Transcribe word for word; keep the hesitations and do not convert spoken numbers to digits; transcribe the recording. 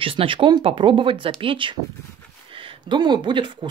Чесночком попробовать запечь. Думаю, будет вкусно.